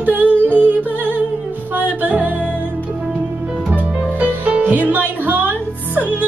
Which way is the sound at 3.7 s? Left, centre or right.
Right.